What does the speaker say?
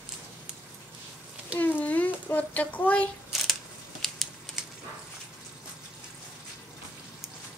Угу, вот такой.